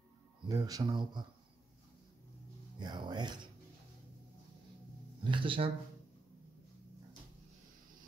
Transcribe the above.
Deuren staan open. Ja, echt. Lichten zijn.